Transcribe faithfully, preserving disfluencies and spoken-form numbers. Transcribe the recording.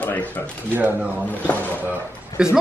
What I expected. Yeah, no, I'm not excited about that. It smells